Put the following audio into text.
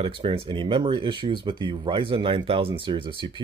Experience any memory issues with the Ryzen 9000 series of CPU.